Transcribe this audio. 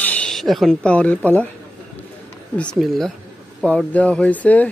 এখন পাওয়ারের পালা। বিসমিল্লাহ, পাওয়ার দেওয়া হয়েছে।